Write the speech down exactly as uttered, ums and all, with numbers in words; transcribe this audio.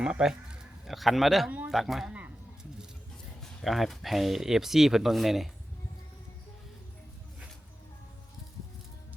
มาไปเอาขันมาเด้อตักมา เดี๋ยวให้ให้ FC เพิ่นเบิ่งแหน่นี่